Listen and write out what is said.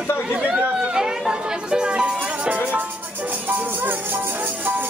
Takip ediyorsunuz.